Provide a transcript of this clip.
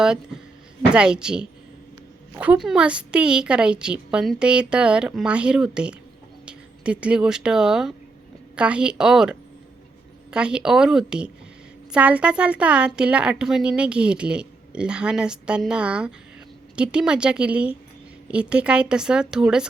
जायची. खूप मस्ती करायची. पण ते तर माहेर होते. तिथली गोष्ट काही और होती. चालता चालता तिला आठवणीने घेरले. लहान असताना किती मजा केली. इथे काय तसं थोडंच.